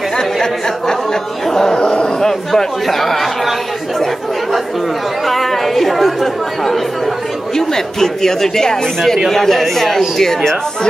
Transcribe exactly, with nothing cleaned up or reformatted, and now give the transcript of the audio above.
Uh, but exactly. Hi. You met Pete the other day. Yes. We met the other day, yes. You did. Yes.